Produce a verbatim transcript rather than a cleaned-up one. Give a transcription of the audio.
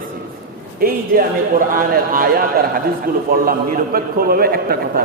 এই যে আমি কোরআনের আয়াত আর হাদিসগুলো পড়লাম, নিরপেক্ষভাবে একটা কথা।